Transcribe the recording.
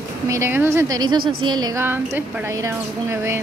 Miren esos enterizos así elegantes para ir a algún evento.